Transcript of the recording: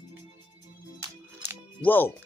Whoa.